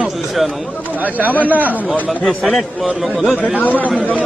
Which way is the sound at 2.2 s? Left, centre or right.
Centre.